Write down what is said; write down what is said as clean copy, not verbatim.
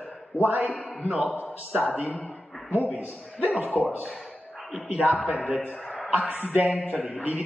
Why not studying movies? Then, of course, it happened that accidentally, living